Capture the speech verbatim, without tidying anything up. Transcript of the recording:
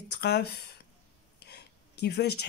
تقاف، كيفاش.